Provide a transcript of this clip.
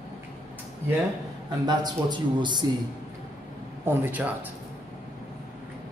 Yeah, and that's what you will see on the chart.